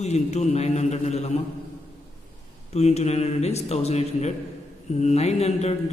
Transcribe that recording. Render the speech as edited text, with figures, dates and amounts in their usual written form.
Into 900 எழுதலாமா? 2 into 900 is 1800. 900.